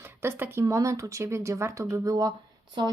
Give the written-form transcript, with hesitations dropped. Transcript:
To jest taki moment u Ciebie, gdzie warto by było coś